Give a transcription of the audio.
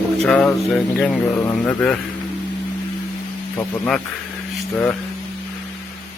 Oldukça zengin görünümlü bir tapınak işte.